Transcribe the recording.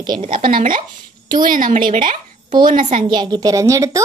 അപ്പം നമ്മൾ 2നെ നമ്മളിവിടെ പൂർണ്ണസംഖ്യയാക്കി തിരഞ്ഞെടുത്തു.